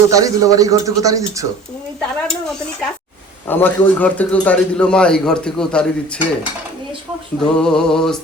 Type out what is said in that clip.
তাড়ি দিল, আবার এই ঘর থেকেও তাড়ি দিচ্ছ। তুমি তাড়ানোর মতনই কাজ। আমাকে ওই ঘর থেকেও তাড়ি দিল মা, এই ঘর থেকেও তাড়ি দিচ্ছে। দোস্ত।